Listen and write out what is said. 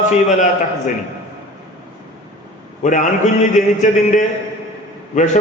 വലാ തഹ്സനി. ഒരു ആൺകുഞ്ഞ് ജനിച്ചതിന്റെ വിഷമ.